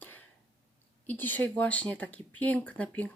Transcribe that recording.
I dzisiaj właśnie takie piękne, piękne.